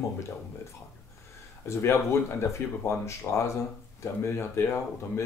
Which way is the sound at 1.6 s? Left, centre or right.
Left.